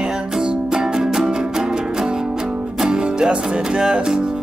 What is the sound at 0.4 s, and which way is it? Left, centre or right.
Music, centre.